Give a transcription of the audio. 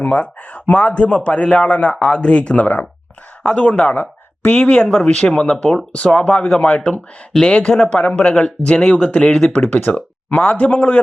മാധ്യമ പരിലാളന ആഗ്രഹിക്കുന്നവരാണ്. അതുകൊണ്ടാണ് PV Anwar വിഷയം വന്നപ്പോൾ സ്വാഭാവികമായിട്ടും ലേഖന പരമ്പരകൾ ജനയുഗത്തിൽ എഴുതി പിടിപ്പിച്ചത്. മാധ്യമങ്ങൾ.